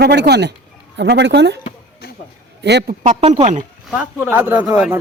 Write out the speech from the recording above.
আপনার বাড়ি কোয়ানে? আপনার বাড়ি কোয়ানে? এ পাতপান কোয়ানে?